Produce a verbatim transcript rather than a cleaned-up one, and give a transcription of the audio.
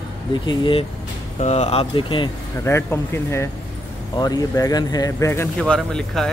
देखिए ये आप देखें रेड पंपकिन है और ये बैगन है। बैगन के बारे में लिखा है।